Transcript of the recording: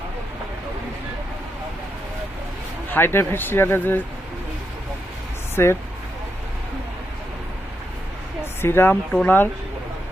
Hydra ফেসিয়ালের যে set, serum, toner.